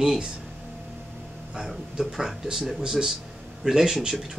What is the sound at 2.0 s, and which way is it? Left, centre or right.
Speech, centre.